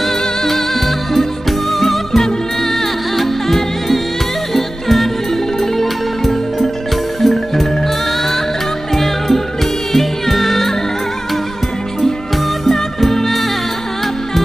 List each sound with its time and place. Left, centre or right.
0.0 s music: centre
8.9 s music: centre
12.6 s music: centre